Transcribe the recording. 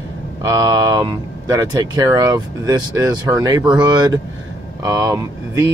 that I take care of. This is her neighborhood.